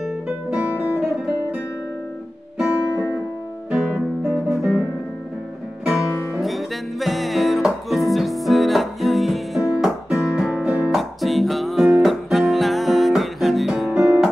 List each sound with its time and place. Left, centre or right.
0.0 s music: centre
2.7 s music: left
3.7 s music: centre
6.0 s music: left
6.4 s music: centre